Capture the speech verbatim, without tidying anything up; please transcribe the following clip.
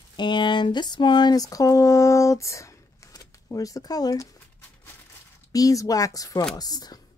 And this one is called, where's the color? Beeswax Frost.